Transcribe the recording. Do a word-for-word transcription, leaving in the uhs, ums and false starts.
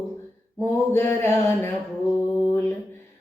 મોગરાના ફૂલ.